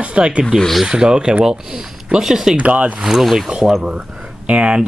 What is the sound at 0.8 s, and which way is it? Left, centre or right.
Speech, centre.